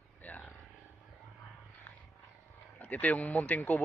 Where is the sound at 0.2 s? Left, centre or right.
Left.